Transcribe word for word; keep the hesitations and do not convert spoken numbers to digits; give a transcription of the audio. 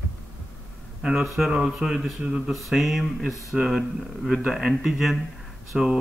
And also, also this is the same is uh, with the antigen. So.